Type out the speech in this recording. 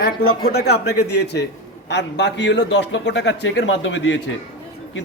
1 লক্ষ টাকা আপনাকে দিয়েছে, আর বাকি হলো 10 লক্ষ টাকা চেকের মাধ্যমে দিয়েছে।